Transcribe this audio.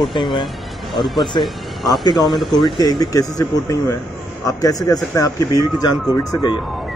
नहीं हुए हैं और ऊपर से आपके गांव में तो कोविड के एक भी केसेस रिपोर्ट नहीं हुए हैं। आप कैसे कह सकते हैं आपकी बीवी की जान कोविड से गई है?